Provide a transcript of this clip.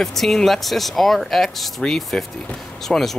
15 Lexus RX 350. This one is